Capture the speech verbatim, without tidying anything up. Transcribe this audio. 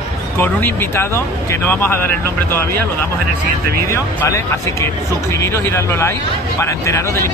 Con un invitado que no vamos a dar el nombre todavía, lo damos en el siguiente vídeo, ¿vale? Así que suscribiros y darle like para enteraros del